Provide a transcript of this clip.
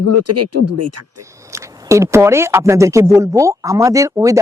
এগুলো থেকে একটু দূরেই থাকতে। এরপরে আপনাদেরকে বলবো আমাদের ওয়েদার।